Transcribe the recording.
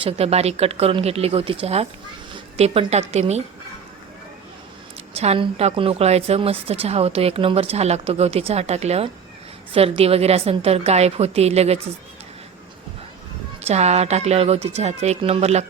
शकता बारीक कट करून घेतली गवती चहा, ते पण टाकते मी. छान टाकून उकळायचं, मस्त चहा होतो, एक नंबर चहा लागतो गवती चहा टाकल्यावर. सर्दी वगैरे असेल तर गायब होती लगेच. चहा टाकल्यावर गवती चहाचा एक नंबर लागतो.